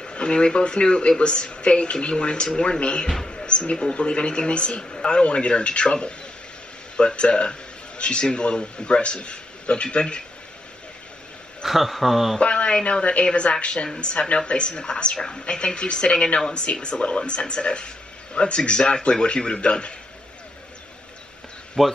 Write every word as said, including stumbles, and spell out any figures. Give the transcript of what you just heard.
I mean, we both knew it was fake and he wanted to warn me. Some people will believe anything they see. I don't want to get her into trouble, but uh, she seemed a little aggressive, don't you think? While I know that Ava's actions have no place in the classroom, I think you sitting in Nolan's seat was a little insensitive. That's exactly what he would have done. What?